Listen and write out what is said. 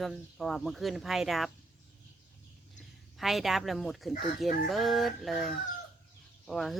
เพราะว่าเมื่อคืนไฟดับ ไฟดับแล้วมุดขึ้นตู้เย็นเบิดเลย เพราะว่า